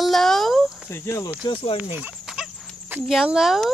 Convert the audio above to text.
Yellow? They're yellow, just like me. Yellow?